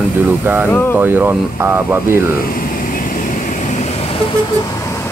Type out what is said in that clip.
Julukan Toiron Ababil.